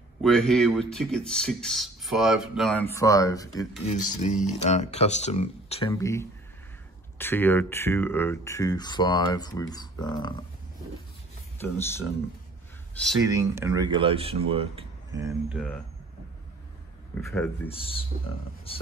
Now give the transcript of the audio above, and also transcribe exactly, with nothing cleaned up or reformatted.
We're here with ticket six five nine five. It is the uh, custom Tempe T oh two oh two five. We've uh, done some seating and regulation work, and uh, we've had this uh,